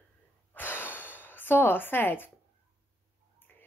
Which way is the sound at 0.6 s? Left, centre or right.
Left.